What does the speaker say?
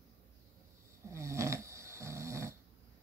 (no speech)